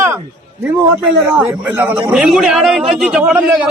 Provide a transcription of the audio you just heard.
మేము ఓట్లేదా? మేము కూడా ఏడో ఇంటి నుంచి చెప్పడం లేదు.